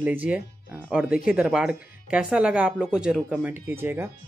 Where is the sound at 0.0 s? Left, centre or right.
Centre.